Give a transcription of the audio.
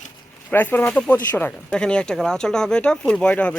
Price পড়বে মাত্র 2500 টাকা। দেখেন এই একটা কালার, আঁচলটা হবে এটা, ফুল বডিটা হবে।